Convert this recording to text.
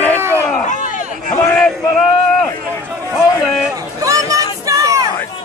Edinburgh! Come on, Edinburgh! Hold it! Come on, Monster!